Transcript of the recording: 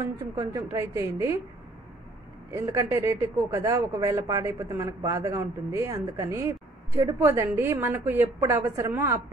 కొంచెం కొంచెం ట్రై చేయండి, ఎందుకంటే రేట్ ఎక్కువ కదా, ఒకవేళ పాడైపోతే మనకు బాధగా ఉంటుంది. అందుకని చెడిపోదండి, మనకు ఎప్పుడు అవసరమో.